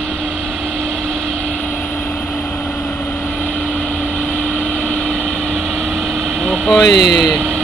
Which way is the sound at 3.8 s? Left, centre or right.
Left.